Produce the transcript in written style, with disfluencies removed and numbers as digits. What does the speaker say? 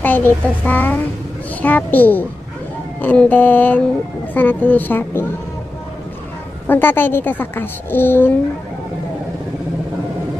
Tayo dito sa Shopee. And then, buksan natin yung Shopee. Punta tayo dito sa cash in.